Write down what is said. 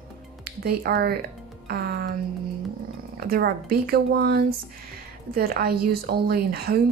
They are there are bigger ones that I use only in home.